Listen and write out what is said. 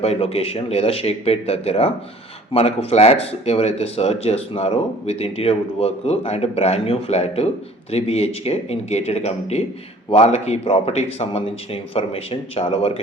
By location లేదా షేక్పేట్ దగ్గర మనకు ఫ్లాట్స్ ఎవరైతే సర్చ్ చేస్తున్నారో with interior wood work and brand new flat 3 BHK in gated community, వాళ్ళకి ఈ ప్రాపర్టీకి సంబంధించిన ఇన్ఫర్మేషన్ చాలా వరకు.